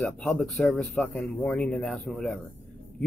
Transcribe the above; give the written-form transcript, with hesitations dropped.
A public service fucking warning announcement, whatever.